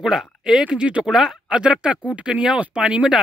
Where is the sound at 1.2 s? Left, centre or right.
Centre.